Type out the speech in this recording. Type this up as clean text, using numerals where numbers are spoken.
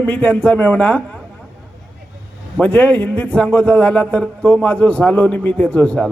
मी त्यांचा मेवना. म्हणजे हिंदीत सांगोचा झाला तर तो माझो सालो आणि मी त्याचो सालो.